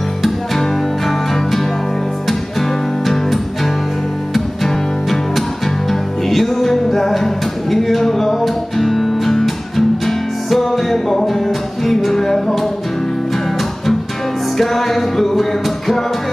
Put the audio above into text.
You and I here alone, Sunday morning here at home. The sky is blue and the coffee.